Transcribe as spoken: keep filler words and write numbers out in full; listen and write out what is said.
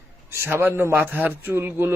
সামান্য মাথার চুলগুলো।